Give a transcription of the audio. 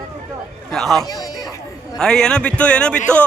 ಏನೋ ಬಿತ್ತು, ಏನೋ ಬಿತ್ತು.